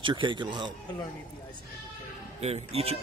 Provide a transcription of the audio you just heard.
Eat your cake, it'll help. Put it underneath the icing of the cake. Yeah, eat your.